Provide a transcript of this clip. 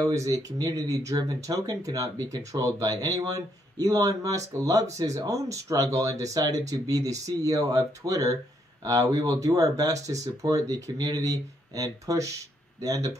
Is a community-driven token, cannot be controlled by anyone. Elon Musk loves his own struggle and decided to be the CEO of Twitter. We will do our best to support the community and push the